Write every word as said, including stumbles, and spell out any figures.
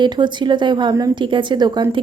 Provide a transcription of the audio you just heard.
Late হচ্ছিলো, তাই ভাবলাম ঠিক আছে দোকান থেকে।